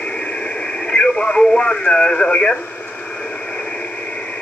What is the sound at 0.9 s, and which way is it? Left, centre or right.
Speech, centre.